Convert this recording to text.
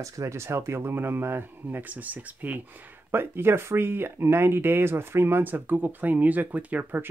That's because I just held the aluminum Nexus 6P. But you get a free 90 days or 3 months of Google Play Music with your purchase.